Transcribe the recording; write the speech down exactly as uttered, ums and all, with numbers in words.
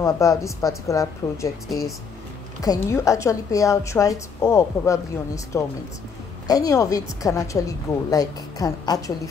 About this particular project is, can you actually pay outright or probably on installments? Any of it can actually go, like can actually.